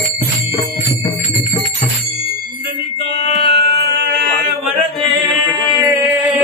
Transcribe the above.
Pundalika Varde.